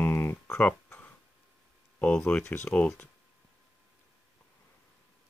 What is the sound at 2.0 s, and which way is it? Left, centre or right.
Speech, centre.